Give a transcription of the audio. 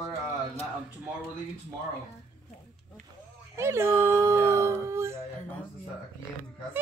Tomorrow, we're leaving tomorrow. Hello. Yeah. Vamos a estar aquí en mi casa.